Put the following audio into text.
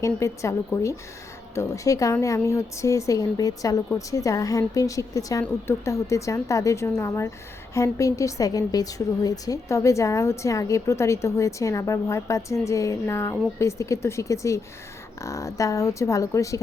Second page চালু করি। তো সেই কারণে আমি হচ্ছে সেকেন্ড পেজ চালু করছি। যারা হ্যান্ড পেইন্ট শিখতে চান, উদ্যোক্তা হতে চান, তাদের জন্য আমার হ্যান্ড পেইন্টের সেকেন্ড পেজ শুরু হয়েছে। তবে যারা হচ্ছে আগে প্রতারিত হয়েছেন, আবার ভয় পাচ্ছেন যে না অমুক পেজ থেকে তো শিখেছি, তারা হচ্ছে ভালো করে।